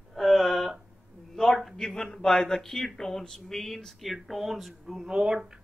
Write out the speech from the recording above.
Not given by the ketones means ketones do not